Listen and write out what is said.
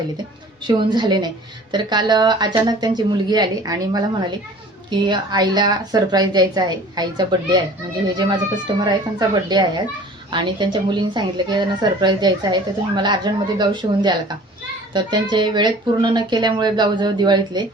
ते शिवून झाले नाही. तर काल अचानक त्यांची मुलगी आली आणि मला म्हणाली की आईला सरप्राईज द्यायचा आहे, आईचा बड्डे आहे. म्हणजे हे जे माझं कस्टमर आहे त्यांचा बड्डे आहे आज आणि त्यांच्या मुलींनी सांगितलं की त्यांना सरप्राईज द्यायचं आहे, तर तुम्ही मला अर्जंटमध्ये ब्लाऊज शिवून द्याल का? तर त्यांचे वेळेत पूर्ण न केल्यामुळे ब्लाऊज दिवाळीतले.